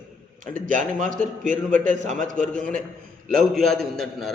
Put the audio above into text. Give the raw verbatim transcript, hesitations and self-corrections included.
అంటే Johnny master పేరును బట్టి అది సామాజిక వర్గంగానే లవ్ జిహాదీ ఉందంటున్నారు.